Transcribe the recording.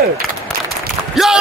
Ya.